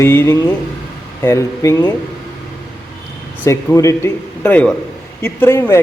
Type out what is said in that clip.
Cleaning, helping, security, driver, ഇത്രയും.